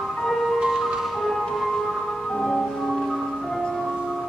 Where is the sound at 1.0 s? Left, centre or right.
Centre.